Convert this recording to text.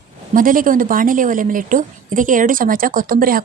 ಮೊದಲಿಗೆ ಒಂದು ಬಾಣಲೆ ಒಲೆ ಮೇಲಿಟ್ಟು ಇದಕ್ಕೆ 2 ಚಮಚ ಕೊತ್ತಂಬರಿ.